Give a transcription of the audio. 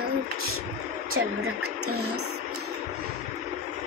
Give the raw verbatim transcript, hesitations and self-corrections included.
चलो रखते हैं।